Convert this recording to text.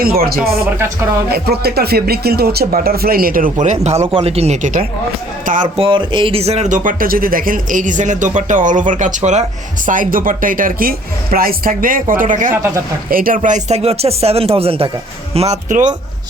Gorgeous. All over কাজ করা হবে। প্রত্যেকটার ফেব্রিক কিন্তু হচ্ছে বাটারফ্লাই নেটের উপরে, ভালো কোয়ালিটির নেট এটা। তারপর এই ডিজাইনের দোপাট্টা যদি দেখেন, এই ডিজাইনের দোপাট্টা অল ওভার কাজ করা, সাইড দোপাট্টা এটা আর কি। প্রাইস থাকবে কত টাকা? 7,000 টাকা। এটার প্রাইস থাকবে হচ্ছে 7000 টাকা মাত্র।